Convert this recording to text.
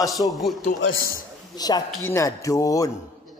So good to us. Shakina, don't.